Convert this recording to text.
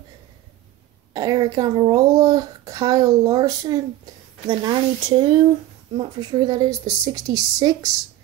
Aric Almirola, Kyle Larson, the 92, I'm not for sure who that is, the 66.